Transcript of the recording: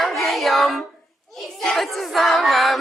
Ją.